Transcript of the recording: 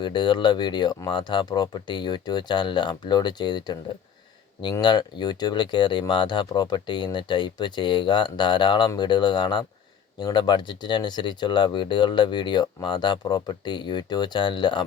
വീടുകളുടെ video Matha property YouTube ചാനലിൽ upload ചെയ്തിട്ടുണ്ട്. നിങ്ങൾ യൂട്യൂബിൽ കയറി മാതാ പ്രോപ്പർട്ടി എന്ന് ടൈപ്പ് ചെയ്യുക, ധാരാളം വീടുകൾ കാണാം. നിങ്ങളുടെ ബഡ്ജറ്റിനനുസരിച്ചുള്ള വീടുകളുടെ വീഡിയോ മാതാ പ്രോപ്പർട്ടി യൂട്യൂബ് ചാനലിൽ.